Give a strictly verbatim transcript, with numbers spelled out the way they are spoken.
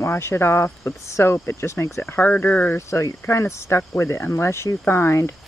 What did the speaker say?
Wash it off with soap. It just makes it harder, so you're kind of stuck with it unless you find